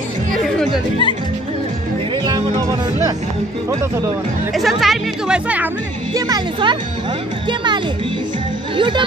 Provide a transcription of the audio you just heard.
धेरै लामो नबनाउनु ल, छोटो छोटो बनाउनु। यसो 4 मिनटको भयो सर। हाम्रो केमा हाल्ने सर? केमा हाल्ने? युट्युब।